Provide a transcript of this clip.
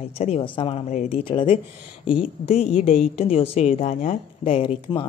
ദിവസമാണ് നമ്മൾ എഴുതിയിട്ടുള്ളത്. ഈ ഡേറ്റും ദിവസവും എഴുതാഞ്ഞാൽ ഡയറിക്ക്.